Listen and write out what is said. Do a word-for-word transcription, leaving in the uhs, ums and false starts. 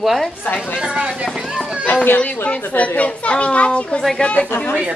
What? Sideways. Oh, really? You can't flip it? Oh, because I got the cutest.